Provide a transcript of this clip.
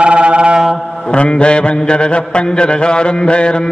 रुन्धे पञ्चदश पञ्चदशो रुन्धे।